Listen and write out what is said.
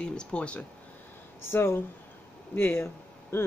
Miss Porsha. So, yeah.